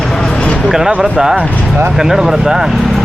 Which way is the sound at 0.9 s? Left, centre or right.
Centre.